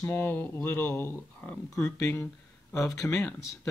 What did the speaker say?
Small little grouping of commands.